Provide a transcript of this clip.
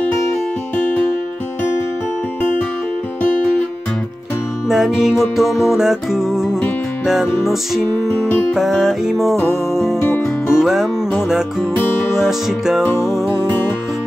何事もなく何の心配も不安もなく明日を。